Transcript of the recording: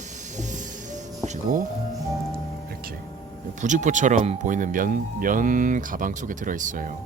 그리고 이렇게 부직포처럼 보이는 면 가방 속에 들어있어요.